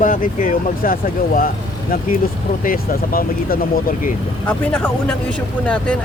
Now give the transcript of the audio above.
Bakit kayo magsasagawa ng kilos protesta sa pamamagitan ng motorcade? Ang pinakaunang issue po natin.